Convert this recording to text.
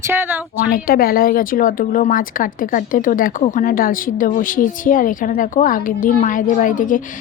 ছেড়ে দাও। অনেকটা বেলা হয়ে গেছিলো অতগুলো মাছ কাটতে কাটতে। তো দেখো ওখানে ডাল সিদ্ধ বসিয়েছি, আর এখানে দেখো আগের দিন মায়েদের বাড়ি থেকে।